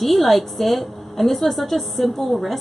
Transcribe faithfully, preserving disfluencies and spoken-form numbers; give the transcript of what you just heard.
She likes it. And this was such a simple recipe.